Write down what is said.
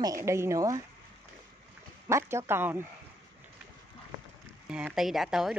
Mẹ đi nữa. Bắt cho con. À, Ti đã tới.